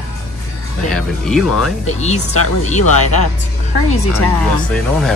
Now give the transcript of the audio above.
They have an Eli. The E's start with Eli. That's crazy town. I guess they don't have.